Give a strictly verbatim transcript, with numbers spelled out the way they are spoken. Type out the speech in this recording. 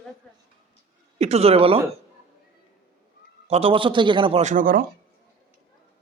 একটু জোরে বলো। কত বছর থেকে এখানে পড়াশোনা করো?